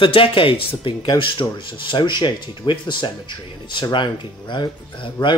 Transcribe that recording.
For decades there have been ghost stories associated with the cemetery and its surrounding road.